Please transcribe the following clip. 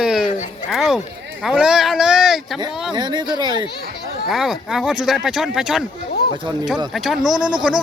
เอาเลย เอาเลย จำลอง แหนี้เท่าไหร่ เอา คนสุดท้าย ปลาช่อน ปลาช่อน ปลาช่อนมี ปลาช่อน ปลาช่อน นู่น นู่น คนนู่น